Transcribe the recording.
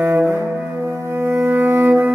(no speech)